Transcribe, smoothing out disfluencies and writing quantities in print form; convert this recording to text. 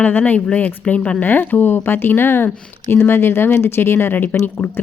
தான் நான் இவ்வளோ எக்ஸ்பிளைன் பண்ணேன். ஸோ பார்த்தீங்கன்னா இந்த மாதிரி தாங்க இந்த செடியை நான் ரெடி பண்ணி கொடுக்குறேன்.